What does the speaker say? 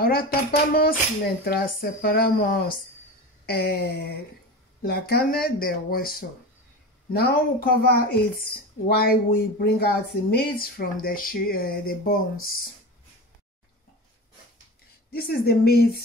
Ahora tapamos mientras separamos la carne del hueso. Now we cover it while we bring out the meat from the bones. This is the meat.